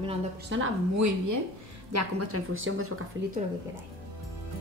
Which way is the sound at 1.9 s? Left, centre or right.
Right.